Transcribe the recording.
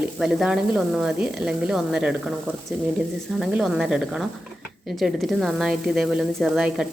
വലുതാണെങ്കിൽ ഒന്ന് മതി, അല്ലെങ്കിൽ ഒന്നര എടുക്കണം. കുറച്ച് മീഡിയം സൈസ് ആണെങ്കിൽ ഒന്നര എടുക്കണം. എന്നിട്ട് എടുത്തിട്ട് നന്നായിട്ട് ഇതേപോലെ ഒന്ന് ചെറുതായി കട്ട്.